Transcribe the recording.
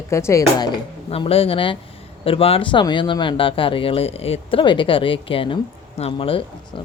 ഒക്കെ ചെയ്താൽ നമ്മൾ ഇങ്ങനെ ഒരുപാട് സമയമൊന്നും വേണ്ട. കറികൾ എത്ര വലിയ കറി വയ്ക്കാനും നമ്മൾ.